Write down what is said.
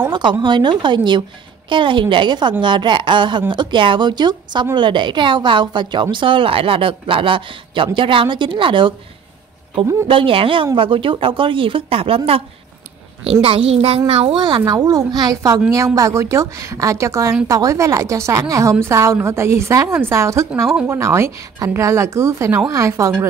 Nó còn hơi nước hơi nhiều, cái là Hiền để cái phần ức gà vô trước, xong là để rau vào và trộn sơ lại là được, lại là trộn cho rau nó chín là được. Cũng đơn giản không bà cô chú, đâu có gì phức tạp lắm đâu. Hiện tại Hiền đang nấu là nấu luôn hai phần nha ông bà cô chú, cho con ăn tối với lại cho sáng ngày hôm sau nữa, tại vì sáng hôm sau thức nấu không có nổi, thành ra là cứ phải nấu hai phần rồi.